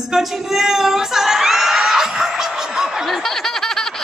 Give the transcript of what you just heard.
코치님, 사랑해요.